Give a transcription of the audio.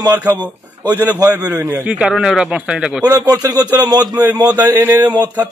মার খাবো, ওই জন্য ভয়ে বেরোয়নি। কি কারণে ওরা মস্তানিটা করছে? ওরা মস্তানি করছে, ওরা মদ এনে এনে মদ খাচ্ছে।